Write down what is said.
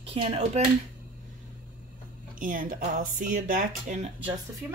can open, and I'll see you back in just a few minutes.